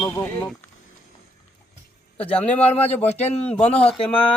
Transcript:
તો જામનીમાળમાં જે bus stand બનો હો તેમાં.